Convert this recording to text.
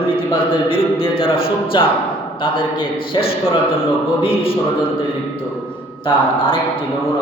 দুর্নীতিবাজদের বিরুদ্ধে যারা সোচ্চার তাদেরকে শেষ করার জন্য গভীর ষড়যন্ত্রে লিপ্ত। তার আরেকটি নমুনা।